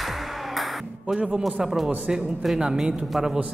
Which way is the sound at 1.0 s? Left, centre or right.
Centre.